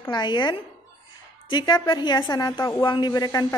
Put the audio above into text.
Klien. Jika perhiasan atau uang diberikan.